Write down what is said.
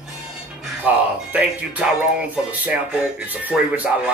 Thank you, Tyrone, for the sample. It's a fragrance I like.